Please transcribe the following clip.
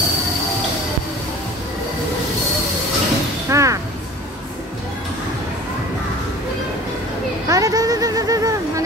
Ha. Ada.